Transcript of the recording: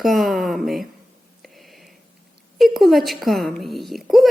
І кулачками її.